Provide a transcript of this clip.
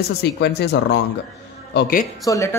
Sequence is wrong. Okay, so let us